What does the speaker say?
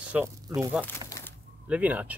L'uva, le vinacce.